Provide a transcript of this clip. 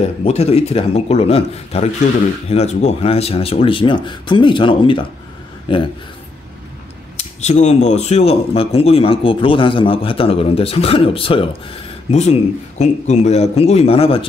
못해도 이틀에 한 번꼴로는 다른 키워드를 해가지고 하나씩 하나씩 올리시면 분명히 전화 옵니다. 예. 지금 뭐 수요가 막 공급이 많고 블로그 다는 사람 많고 했다는 그런데 상관이 없어요. 무슨 공급이 많아봤자.